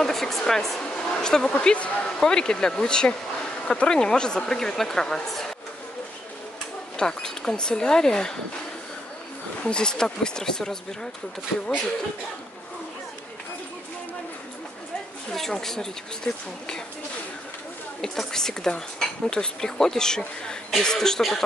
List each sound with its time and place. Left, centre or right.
0.0 s speech: centre
7.0 s speech: centre
9.6 s speech: centre
15.3 s speech: centre
18.0 s speech: centre